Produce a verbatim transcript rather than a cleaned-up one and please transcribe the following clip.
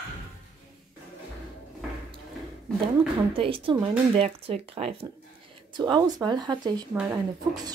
Dann konnte ich zu meinem Werkzeug greifen. Zur Auswahl hatte ich mal eine Fuchs.